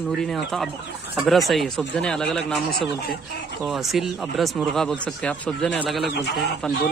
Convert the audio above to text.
नूरी नहीं होता, अब अबरस है ये। सब जने अलग अलग नामों से बोलते हैं, तो असील अबरस मुर्गा बोल सकते हैं आप, सब जने अलग अलग बोलते हैं। अपन बोल।